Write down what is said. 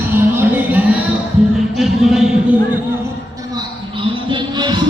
เอาอีกแล้ว ถูกกันก็ได้อยู่ จังหวะเอา ยังไง